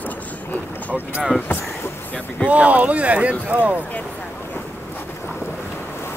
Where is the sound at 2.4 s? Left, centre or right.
Right.